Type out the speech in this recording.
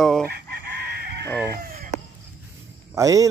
Oh. Oh. Ay.